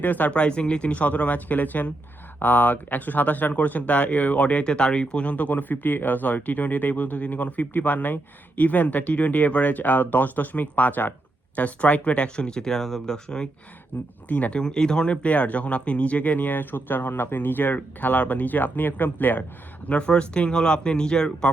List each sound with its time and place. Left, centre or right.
0.0 s speech: left
0.3 s speech: left
13.9 s speech: left
14.6 s speech: centre; by 19.5 s left
19.9 s speech: left